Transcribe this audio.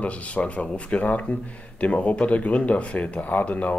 Das ist zwar in Verruf geraten, dem Europa der Gründerväter Adenauer.